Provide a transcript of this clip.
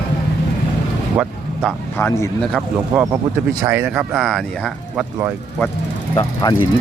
วัดตะพานหินนะครับ หลวงพ่อพระพุทธพิชัยนะครับนี่ฮะวัดลอยวัดตะพานหิน